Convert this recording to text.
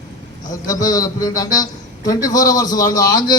అది 70,000 ప్రింట్ అంటే 24 అవర్స్ వాళ్ళు ఆన్.